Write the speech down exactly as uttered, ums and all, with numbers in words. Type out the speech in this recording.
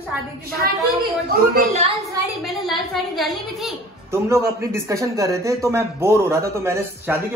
शादी की बात शादी की, और वो भी लाल साड़ी, मैंने लाल साड़ी डाली भी थी। तुम लोग अपनी डिस्कशन कर रहे थे तो मैं बोर हो रहा था, तो मैंने शादी के।